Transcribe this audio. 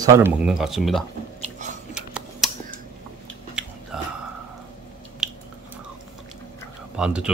살을 먹는 것 같습니다. 자, 반대쪽.